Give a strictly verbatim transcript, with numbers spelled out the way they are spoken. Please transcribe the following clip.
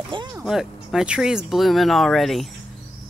Look, my tree's blooming already.